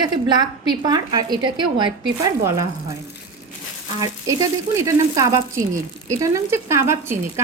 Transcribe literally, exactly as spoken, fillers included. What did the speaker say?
এটাকে black pepper আর এটাকে white paper বলা হয়। আর এটা দেখুন, এটার নাম কাবাব চিনি। এটার নাম হচ্ছে কাবাব চিনি।